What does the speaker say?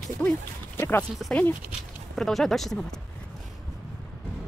Туи в прекрасном состоянии. Продолжаю дальше зимовать.